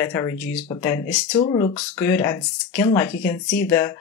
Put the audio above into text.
Reduced, but then it still looks good and skin-like. You can see the